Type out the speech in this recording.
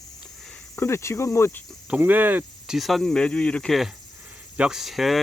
근데 지금 뭐 동네 뒷산 매주 이렇게 약